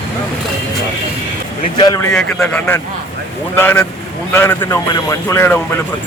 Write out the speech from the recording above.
വിളിച്ചാൽ വിളി കേൾക്കുന്ന കണ്ണൻ പൂന്താനത്തിന്റെ മുമ്പിലും മഞ്ചുളയുടെ മുമ്പിലും.